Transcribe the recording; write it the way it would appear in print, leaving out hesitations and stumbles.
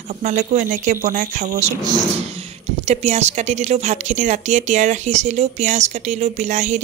আপোনালোকেও এনেকৈ বনাই খাবচোন। এতিয়া পিঁয়াজ কাটি দিলোঁ, ভাতখিনি ৰাতিয়ে তিয়াই ৰাখিছিলোঁ, পিঁয়াজ কাটিলোঁ, বিলাহী।